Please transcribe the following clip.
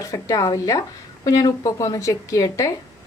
Perfect ആവില്ല. അപ്പോൾ ഞാൻ ഉപ്പൊക്കെ ഒന്ന് ചെക്ക് ചെയ്യട്ടെ.